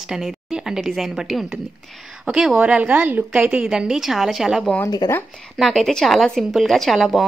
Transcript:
అనేది అంటే డిజైన్ బట్టి ఉంటుంది. ఓకే, ఓవరాల్గా లుక్ అయితే ఇదండి. చాలా చాలా బాగుంది కదా. నాకైతే చాలా సింపుల్గా చాలా బాగుంది.